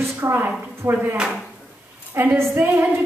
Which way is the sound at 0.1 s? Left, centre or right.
Right.